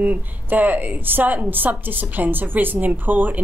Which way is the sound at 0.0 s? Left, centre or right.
Right.